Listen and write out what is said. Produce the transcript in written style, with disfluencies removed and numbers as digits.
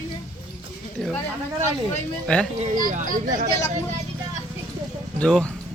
હે, જો.